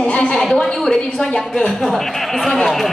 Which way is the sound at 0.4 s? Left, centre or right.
Centre.